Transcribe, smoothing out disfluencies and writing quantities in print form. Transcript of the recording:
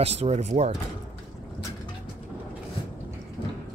Restorative work.